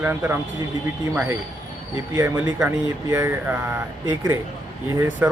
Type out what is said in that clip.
त्यानंतर आमची जी DB team आहे, API Malik आणि API Ekre, हे सर्व.